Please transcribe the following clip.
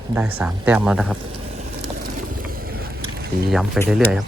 ได้3แต้มแล้วนะครับ ตีย้ำไปเรื่อยๆครับ